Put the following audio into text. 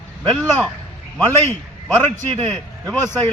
வெள்ளம், மழை, வறட்சின்னு விவசாயிகள்.